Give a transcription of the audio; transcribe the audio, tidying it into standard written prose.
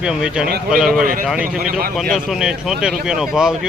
રૂપિયામાં વેચાણી કલરવાળી ધાણી છે મિત્રો. 1576 રૂપિયાનો ભાવ થયો.